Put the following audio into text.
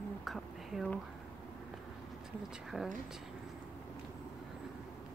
Walk up the hill to the church.